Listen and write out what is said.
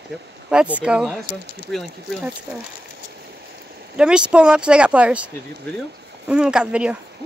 Yep. Let's go. Well, bigger than the last one. Keep reeling, keep reeling. Let's go. Let me just pull them up because I got pliers. Did you get the video? Mm-hmm, got the video.